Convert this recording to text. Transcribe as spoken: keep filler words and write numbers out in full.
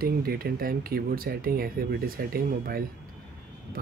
Date and time, keyboard setting, accessibility setting, mobile.